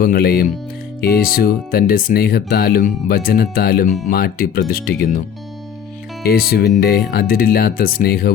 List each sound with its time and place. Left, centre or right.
0.0 s speech: left
6.2 s speech: left